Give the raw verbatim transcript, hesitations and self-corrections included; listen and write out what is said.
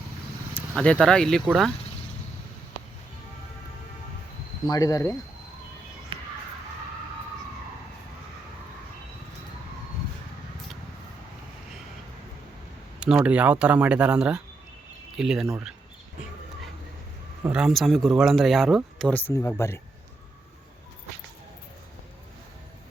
ಅದೇ ಥರ ಇಲ್ಲಿ ಕೂಡ ಮಾಡಿದಾರೆ ರೀ. ನೋಡ್ರಿ ಯಾವ ಥರ ಮಾಡಿದಾರೆ ಅಂದ್ರೆ ಇಲ್ಲಿದೆ ನೋಡ್ರಿ. ರಾಮಸ್ವಾಮಿ ಗುರುಗಳಂದ್ರೆ ಯಾರು ತೋರಿಸ್ತೀನಿ ಇವಾಗ ಬರ್ರಿ.